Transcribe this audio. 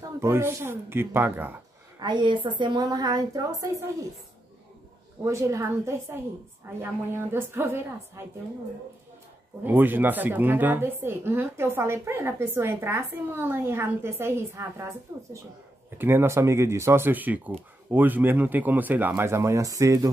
Pois que pagar. Aí essa semana já entrou sem serviço. Hoje ele já não tem serviço. Aí amanhã Deus proverá, se vai ter um não. Hoje na segunda. Agradecer. Uhum, porque eu falei pra ele, a pessoa entrar a semana e já não ter serviço, já atrasa tudo, seu Chico. É que nem a nossa amiga disse, ó, seu Chico, hoje mesmo não tem como, sei lá, mas amanhã cedo.